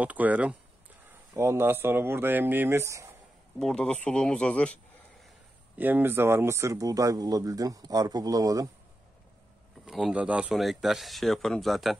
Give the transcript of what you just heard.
Ot koyarım. Ondan sonra burada yemliğimiz. Burada da suluğumuz hazır. Yemimiz de var. Mısır, buğday bulabildim. Arpa bulamadım. Onu da daha sonra ekler. Şey yaparım zaten.